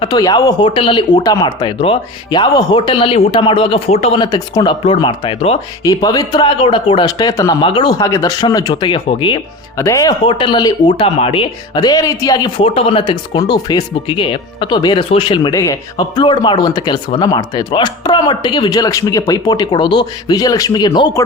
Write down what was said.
ಅಥವಾ ಯಾವ ಹೋಟೆಲ್ನಲ್ಲಿ ಊಟ ಮಾಡ್ತಾ ಇದ್ರು, ಯಾವ ಹೋಟೆಲ್ನಲ್ಲಿ ಊಟ ಮಾಡುವಾಗ ಫೋಟೋವನ್ನು ತೆಗೆಸ್ಕೊಂಡು ಅಪ್ಲೋಡ್ ಮಾಡ್ತಾ ಇದ್ರು, ಈ ಪವಿತ್ರ ಗೌಡ ಕೂಡ ಅಷ್ಟೇ ತನ್ನ ಮಗಳು ಹಾಗೆ ದರ್ಶನ್ ಜೊತೆಗೆ ಹೋಗಿ ಅದೇ ಹೋಟೆಲ್ನಲ್ಲಿ ಊಟ ಮಾಡಿ ಅದೇ ರೀತಿಯಾಗಿ ಫೋಟೋವನ್ನು ತೆಗೆಸ್ಕೊಂಡು ಫೇಸ್ಬುಕ್ಕಿಗೆ ಅಥವಾ ಬೇರೆ ಸೋಷಿಯಲ್ ಮೀಡಿಯಾಗೆ ಅಪ್ಲೋಡ್ ಮಾಡುವಂಥ ಕೆಲಸವನ್ನು ಮಾಡ್ತಾ ಇದ್ರು. ಅಷ್ಟರ ಮಟ್ಟಿಗೆ ವಿಜಯಲಕ್ಷ್ಮಿಗೆ ಪೈಪೋಟಿ ಕೊಡೋದು, ವಿಜಯಲಕ್ಷ್ಮಿಗೆ ನೋವು.